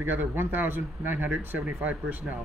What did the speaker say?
Together 1,975 personnel.